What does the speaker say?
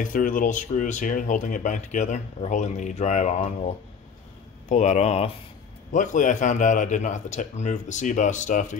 Three little screws here holding it back together, or holding the drive on. We'll pull that off. Luckily, I found out I did not have to remove the CBUS stuff to